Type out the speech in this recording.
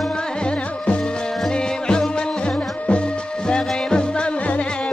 أنا راني معول أنا باغي نصدم أنا.